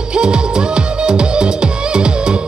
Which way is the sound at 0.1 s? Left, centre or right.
Right.